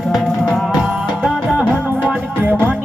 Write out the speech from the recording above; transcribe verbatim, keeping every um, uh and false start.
દાદા હનુમાન કહેવાની.